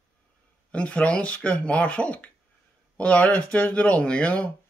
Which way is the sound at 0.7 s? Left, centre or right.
Left.